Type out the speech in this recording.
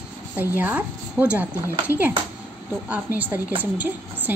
तैयार हो जाती है। ठीक है, तो आपने इस तरीके से मुझे सेंड।